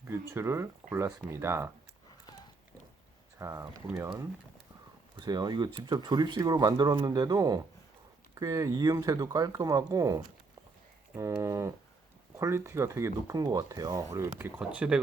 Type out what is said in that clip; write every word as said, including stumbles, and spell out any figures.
뮤츠를 골랐습니다. 자, 보면 보세요. 이거 직접 조립식으로 만들었는데도 꽤 이음새도 깔끔하고 어, 퀄리티가 되게 높은 것 같아요. 그리고 이렇게 거치대가